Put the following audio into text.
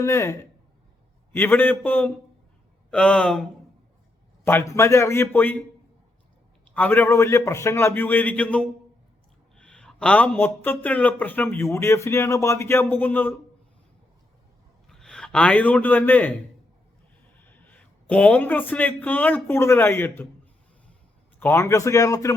തന്നെ ഇവിടെ ഇപ്പോൾ പത്മജ ഇറങ്ങിപ്പോയി, അവരവിടെ വലിയ പ്രശ്നങ്ങൾ അഭിമുഖീകരിക്കുന്നു. ആ മൊത്തത്തിലുള്ള പ്രശ്നം UDFിനെയാണ് ബാധിക്കാൻ പോകുന്നത്. ആയതുകൊണ്ട് തന്നെ കോൺഗ്രസിനേക്കാൾ കൂടുതലായിട്ട് കോൺഗ്രസ് കേരളത്തിൽ.